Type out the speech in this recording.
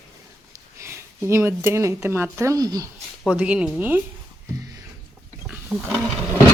ఈ మధ్యనైతే మాత్రం పొదిగినాయి. ఇంకా.